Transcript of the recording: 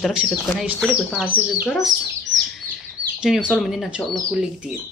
اشتركش في القناة يشترك ويفعل زر الجرس عشان يوصلوا مننا ان شاء الله كل جديد.